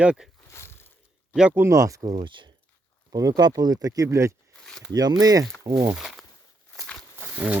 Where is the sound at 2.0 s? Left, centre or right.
Right.